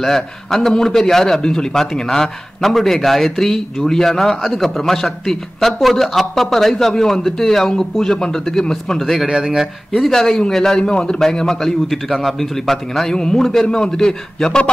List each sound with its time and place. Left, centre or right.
0.0 s a man's voice: centre
9.4 s speech: centre
10.1 s a man's voice: centre